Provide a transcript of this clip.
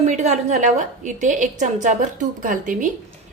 मीठ घालून झाल्यावर इथे एक चमचाभर तूप घालते मी.